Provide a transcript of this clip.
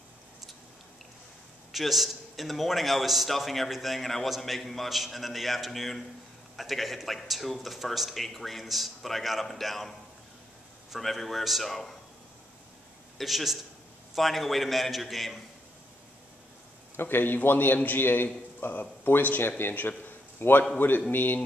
Just in the morning I was stuffing everything and I wasn't making much, and then the afternoon I think I hit like 2 of the first 8 greens, but I got up and down from everywhere, so it's just finding a way to manage your game. Okay, you've won the MGA Boys Championship. What would it mean